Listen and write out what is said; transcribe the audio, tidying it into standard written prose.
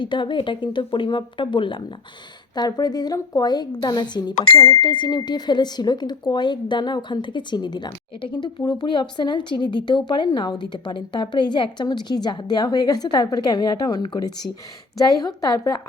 দিতে হবে, এটা কিন্তু পরিমাপটা বললাম না। তারপরে দিয়ে দিলাম কয়েক দানা চিনি। পাখি অনেকটাই চিনি উঠিয়ে ফেলেছিল, কিন্তু কয়েক দানা ওখান থেকে চিনি দিলাম। এটা কিন্তু পুরোপুরি অপশনাল, চিনি দিতেও পারেন নাও দিতে পারেন। তারপরে এই যে এক চামচ ঘি যা দেওয়া হয়ে গেছে, তারপরে ক্যামেরাটা অন করেছি। যাই হোক, তারপরে।